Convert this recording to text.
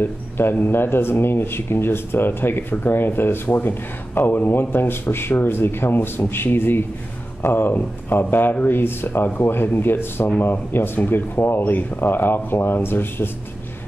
And that doesn't mean that you can just take it for granted that it's working. Oh, and one thing's for sure is they come with some cheesy batteries. Go ahead and get some, some good quality alkalines. There's just